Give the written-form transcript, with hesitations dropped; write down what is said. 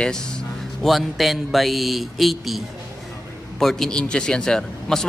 110 by 80. 14 inches yan, sir. Mas